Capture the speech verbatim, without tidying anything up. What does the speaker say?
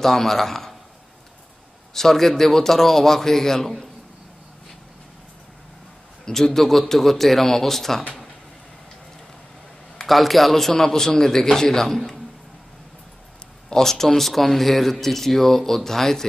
তামারাহা। স্বর্গের দেবতারাও অবাক হয়ে গেল, যুদ্ধ করতে করতে এরম অবস্থা। কালকে আলোচনা প্রসঙ্গে দেখেছিলাম অষ্টম স্কন্ধের তৃতীয় অধ্যায়তে।